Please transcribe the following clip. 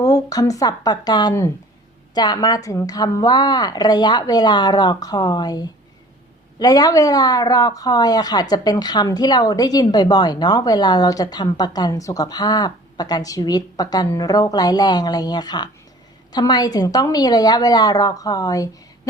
คำศัพท์ประกัน จะมาถึงคำว่าระยะเวลารอคอย ระยะเวลารอคอยอะค่ะ จะเป็นคำที่เราได้ยินบ่อยๆเนาะเวลาเราจะทำประกันสุขภาพ ประกันชีวิต ประกันโรคร้ายแรงอะไรเงี้ยค่ะ ทำไมถึงต้องมีระยะเวลารอคอย